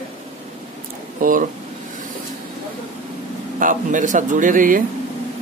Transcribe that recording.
और आप मेरे साथ जुड़े रहिए।